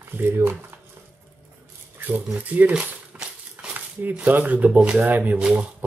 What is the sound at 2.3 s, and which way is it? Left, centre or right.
Speech, right.